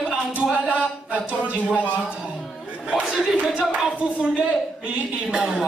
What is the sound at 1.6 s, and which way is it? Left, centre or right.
Speech, left.